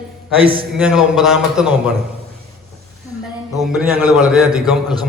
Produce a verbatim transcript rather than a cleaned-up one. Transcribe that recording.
Guys, ഇന്ന് ഞങ്ങൾ ഒമ്പതാമത്തെ നോമ്പാണ്. നോമ്പിന് ഞങ്ങൾ വളരെയധികം.